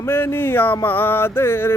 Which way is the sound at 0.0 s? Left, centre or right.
Left.